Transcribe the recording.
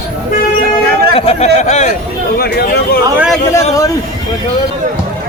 আমরা এগুলো ধরি।